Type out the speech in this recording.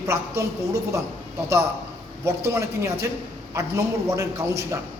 প্রাক্তন পৌরপ্রধান তথা বর্তমানে তিনি আছেন ৮ নম্বর ওয়ার্ডের কাউন্সিলর।